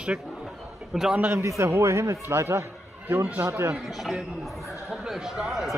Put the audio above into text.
Stück. Unter anderem diese hohe Himmelsleiter. Hier unten hat der Komplett Stahl.